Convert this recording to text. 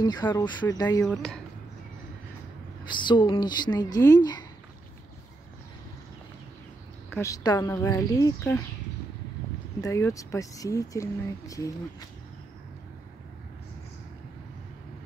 Хорошую дает в солнечный день. Каштановая аллейка дает спасительную тень.